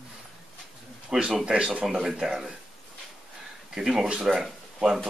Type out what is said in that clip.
Questo è un testo fondamentale che dimostra quanto